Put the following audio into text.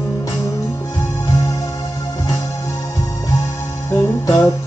ถึงตัด